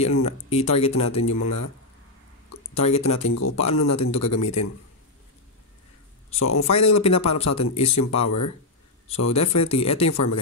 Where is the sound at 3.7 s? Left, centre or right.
Left.